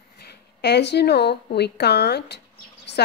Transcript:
As you know, we can't